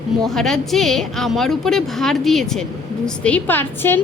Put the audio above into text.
মহারাজ যে আমার উপরে ভার দিয়েছেন, বুঝতেই পারছেন।